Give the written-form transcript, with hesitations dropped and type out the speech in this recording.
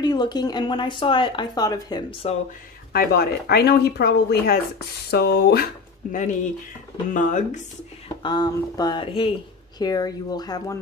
Looking, and when I saw it, I thought of him, so I bought it. I know he probably has so many mugs, but hey, here you will have one.